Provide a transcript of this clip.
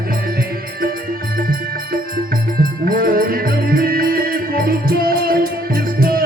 ஓரிடம் நீ கொடுத்தாய். கிருஷ்ணா.